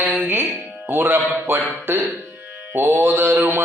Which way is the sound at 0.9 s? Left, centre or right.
Right.